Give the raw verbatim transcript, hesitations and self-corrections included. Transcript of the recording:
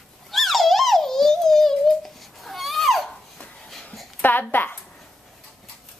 Baba.